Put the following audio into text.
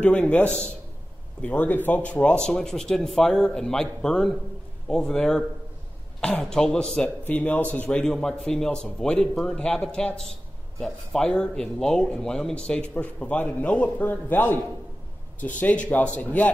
Doing this, the Oregon folks were also interested in fire, and Mike Byrne over there told us that females, his radiomarked females, avoided burned habitats, that fire in low and Wyoming sagebrush provided no apparent value to sage grouse, and yet